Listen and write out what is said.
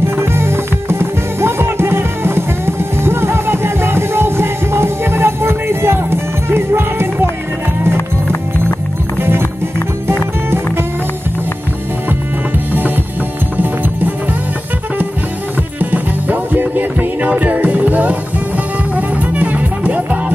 One more time. How about that rock and roll saxophone? Give it up for Lisa. She's rocking for you tonight. Don't you give me no dirty looks.